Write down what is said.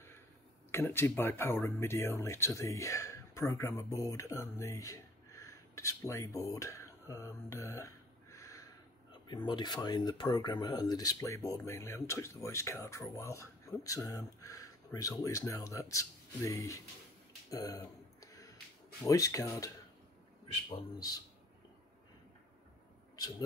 Connected by power and MIDI only to the programmer board and the display board, and I've been modifying the programmer and the display board mainly. I haven't touched the voice card for a while, but the result is now that the voice card responds to